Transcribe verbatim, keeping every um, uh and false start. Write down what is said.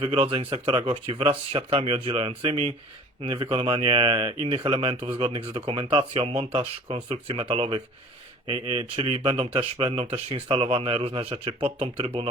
Wygrodzeń sektora gości wraz z siatkami oddzielającymi, wykonanie innych elementów zgodnych z dokumentacją, montaż konstrukcji metalowych, y, y, czyli będą też, będą też instalowane różne rzeczy pod tą trybuną.